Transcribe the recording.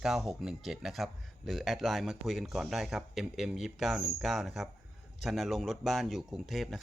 9617 นะครับ หรือ add ไลน์มาคุยกันก่อนได้ครับ MM 2919 นะครับชันรงค์รถบ้านอยู่กรุงเทพนะ